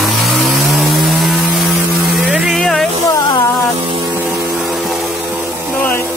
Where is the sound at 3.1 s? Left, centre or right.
Left.